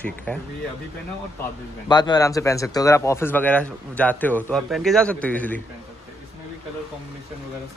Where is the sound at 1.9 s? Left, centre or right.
Centre.